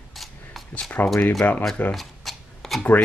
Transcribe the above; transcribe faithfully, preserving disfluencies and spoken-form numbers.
It's probably about like a gray.